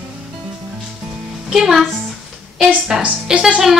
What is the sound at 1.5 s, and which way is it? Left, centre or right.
Speech, centre.